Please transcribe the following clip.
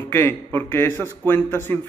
¿Por qué? Porque esas cuentas